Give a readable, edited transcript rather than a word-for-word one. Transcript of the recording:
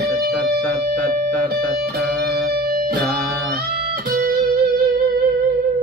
Ta ta ta ta ta ta ta.